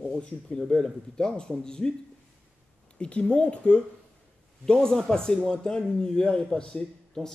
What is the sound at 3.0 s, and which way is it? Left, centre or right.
Speech, left.